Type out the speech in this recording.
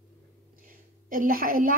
اللي.